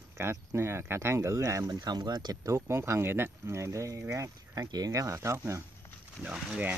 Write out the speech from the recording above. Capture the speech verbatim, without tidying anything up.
Cả cả tháng rưỡi là mình không có xịt thuốc bón phân gì đó, để phát triển rất là tốt nè. Đọt nó ra.